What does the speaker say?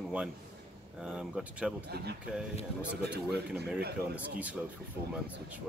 Got to travel to the UK and also got to work in America on the ski slopes for 4 months, which